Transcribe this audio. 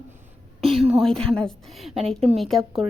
ময়দান মানে একটু মেকআপ করে।